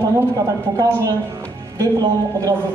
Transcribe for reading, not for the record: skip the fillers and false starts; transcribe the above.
Pamiątka, tak pokażę. Dyplom od razu.